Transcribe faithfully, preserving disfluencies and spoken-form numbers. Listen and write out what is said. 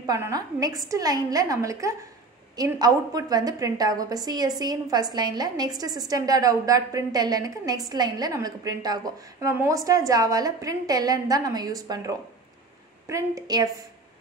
பண்ணோன்னா நெக்ஸ்ட் லைனில் நம்மளுக்கு இன் அவுட்புட் வந்து பிரிண்ட் ஆகும். இப்போ சிஎஸ்சின்னு ஃபஸ்ட் லைனில், next system dot out dot print எல்எனுக்கு next லைனில் நம்மளுக்கு பிரிண்ட் ஆகும். நம்ம மோஸ்ட்டாக ஜாவாவில் பிரிண்ட் எல்என் தான் நம்ம யூஸ் பண்ணுறோம். Print F.